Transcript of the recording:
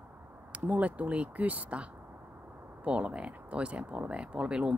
Mulle tuli kysta polveen, toiseen polveen, polvilumpiin.